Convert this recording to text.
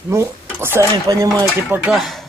Ну, сами понимаете, пока.